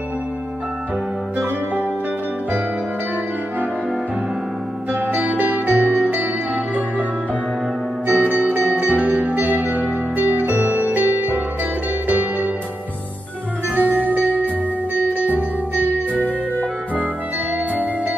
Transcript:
(no speech)